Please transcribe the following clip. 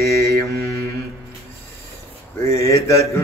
వేద.